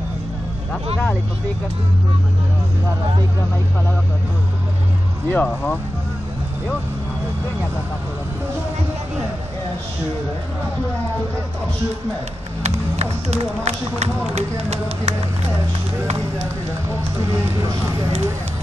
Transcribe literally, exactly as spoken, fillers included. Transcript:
Látod, rálép a fékre, tud fordulni. Arra a fékre, amelyik fele akar fordulni. Ja, aha. Jó? Könnyebben betolod. Nem elsőre. Gratulálok, hát tapsoljuk meg! Azt hiszem, ő a másik vagy harmadik ember, akinek elsőre mindenféle faxülésből sikerült.